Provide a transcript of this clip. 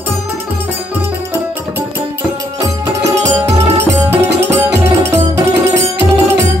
(no speech)